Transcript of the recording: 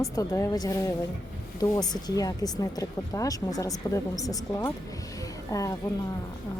99 гривень. Досить якісний трикотаж. Ми зараз подивимося склад. Вона